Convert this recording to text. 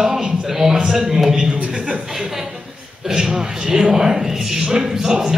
C'était mon Marcel et mon Bidou. Là, je suis comme, ok, ouais, mais ce que je trouvais le plus bizarre, c'est